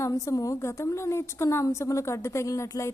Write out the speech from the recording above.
అంశము గతంలో నేర్చుకున్న అంశములకు అడ్డు తగిలినట్లయితే.